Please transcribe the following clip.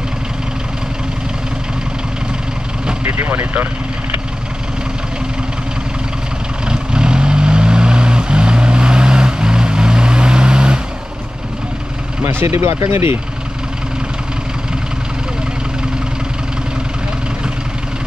Di monitor. Masih di belakang ya, Di?